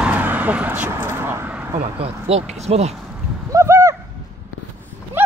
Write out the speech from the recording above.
Look at that shit. Oh my god, look, it's mother. Mother!